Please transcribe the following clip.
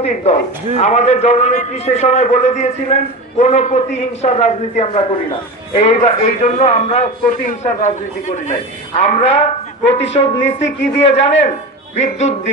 দল। আমাদের জননেত্রী সে সময় বলে দিয়েছিলেন, কোন প্রতিহিংসার রাজনীতি আমরা করি না। এই জন্য আমরা প্রতিহিংসার রাজনীতি করি নাই। আমরা প্রতিশোধ নিচ্ছি কি দিয়ে জানেন? বিদ্যুৎ দিয়ে।